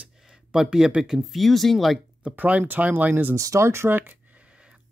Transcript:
but be a bit confusing, like the Prime timeline is in Star Trek.